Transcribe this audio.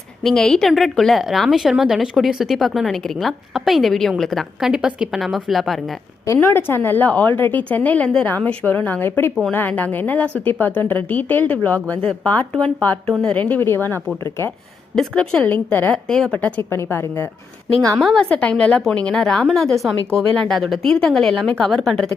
நீங்கள் 800க்குள்ளே ராமேஸ்வரமா தனுஷ்கோடியை சுற்றி பார்க்கணும்னு நினைக்கிறீங்களா? அப்போ இந்த வீடியோ உங்களுக்கு தான். கண்டிப்பாக ஸ்கிப் பண்ணாமல் ஃபுல்லாக பாருங்கள். என்னோட சேனலில் ஆல்ரெடி சென்னையிலேருந்து ராமேஸ்வரம் நாங்கள் எப்படி போனோம் அண்ட் அங்கே என்னெல்லாம் சுற்றி பார்த்தோன்ற டீட்டெயில்டு vlog வந்து பார்ட் 1 பார்ட் 2ன்னு ரெண்டு வீடியோவாக நான் போட்டிருக்கேன். டிஸ்கிரிப்ஷன் லிங்க் தர, தேவைப்பட்டால் செக் பண்ணி பாருங்கள். நீங்கள் அமாவாசை டைம்லலாம் போனீங்கன்னா ராமநாத சுவாமி கோவில் அண்ட் அதோட தீர்த்தங்கள் எல்லாமே கவர் பண்ணுறதுக்கு.